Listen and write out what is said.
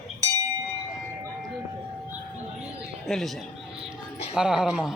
వెళ్ళేశారు. హర హర మహా.